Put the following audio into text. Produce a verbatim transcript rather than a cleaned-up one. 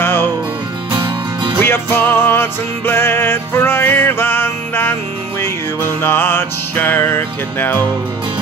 We have fought and bled for Ireland, and we will not shirk it now.